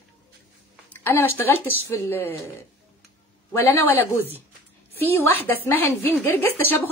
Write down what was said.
أنا ما اشتغلتش في ولا أنا ولا جوزي. في واحدة اسمها نيفين جرجس تشابه.